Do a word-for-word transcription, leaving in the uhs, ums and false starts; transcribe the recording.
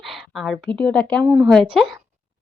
আর ভিডিওটা কেমন হয়েছে।